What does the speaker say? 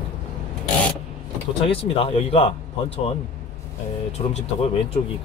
도착했습니다. 여기가 번천 졸음쉼터고요. 왼쪽이.